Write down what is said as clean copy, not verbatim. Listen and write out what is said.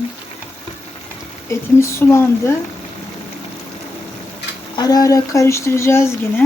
Etimiz sulandı. Ara ara karıştıracağız yine.